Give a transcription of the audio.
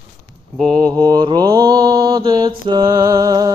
Богородице.